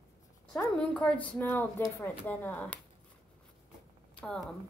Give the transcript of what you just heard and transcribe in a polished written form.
Sun and Moon cards smell different than